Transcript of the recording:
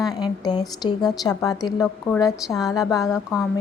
And టేస్టీగా చపాతీల్లో కూడా చాలా బాగా.